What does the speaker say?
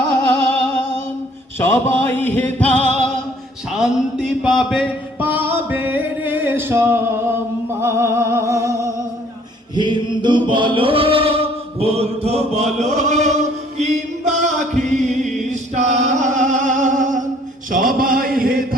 সবাই হেথা শান্তি পাবে, পাবে রে সম্মান। হিন্দু বলো, বৌদ্ধ বলো কিংবা খ্রিস্টান, সবাই হেথা।